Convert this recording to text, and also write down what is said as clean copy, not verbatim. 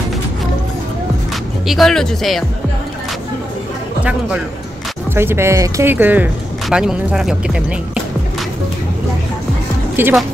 이걸로 주세요. 작은 걸로. 저희 집에 케이크를 많이 먹는 사람이 없기 때문에. 뒤집어.